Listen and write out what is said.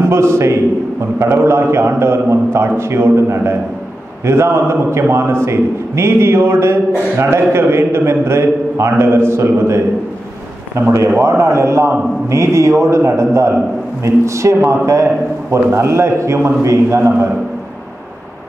அன்பு செய், உன் கடவுளாகிய ஆண்டவர் முன் தாட்சியோடு நட. இதுதான் முக்கியமான செய்தி. நீதியோடு நடக்க வேண்டும் என்று ஆண்டவர் சொல்வது. நம்முடைய வாழ்நாள் எல்லாம் நீதியோடு நடந்தால் நிச்சயமாக ஒரு நல்ல ஹியூமன் பீயிங்காக நம்ம.